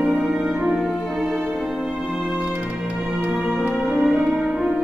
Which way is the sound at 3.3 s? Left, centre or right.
Centre.